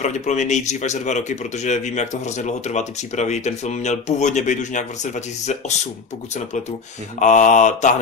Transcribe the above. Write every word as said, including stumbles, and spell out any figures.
Pravděpodobně nejdřív až za dva roky, protože vím, jak to hrozně dlouho trvá ty přípravy. Ten film měl původně být už nějak v roce dva tisíce osm, pokud se nepletu, mm-hmm. a táhne.